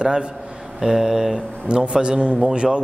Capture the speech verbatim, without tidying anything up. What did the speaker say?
Trave, é, não fazendo um bom jogo.